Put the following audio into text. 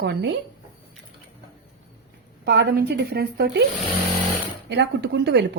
పాదం నుంచి డిఫరెన్స్ తోటి ఇలా కుట్టుకుంటూ వెళ్ళిపో.